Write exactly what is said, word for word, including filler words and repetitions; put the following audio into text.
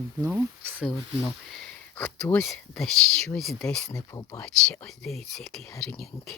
Одно, все одно хтось да щось десь не побачить. Ось дивіться, який гарнюнький.